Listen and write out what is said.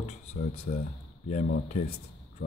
So it's a BMR test.